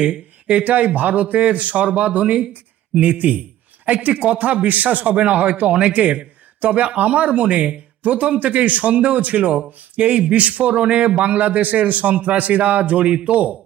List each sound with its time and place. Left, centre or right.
0.0 s speech: right
10.1 s speech: right